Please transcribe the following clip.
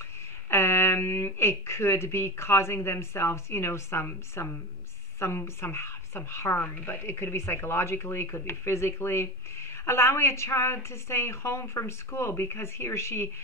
It could be causing themselves, you know, some harm, but it could be psychologically, it could be physically. Allowing a child to stay home from school because he or she